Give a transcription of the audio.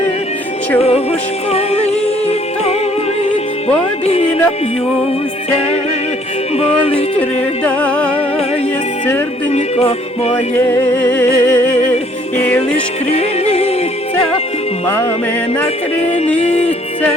Чого ж коли той води нап'юся, болить, ридає серденько моє, і лиш криниця, мамина криниця.